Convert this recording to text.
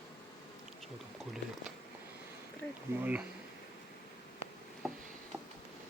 Що там, Коля, як там? Нормально.